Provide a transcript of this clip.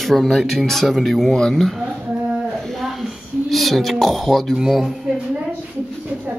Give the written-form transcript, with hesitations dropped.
From 1971, Sainte Croix du Mont.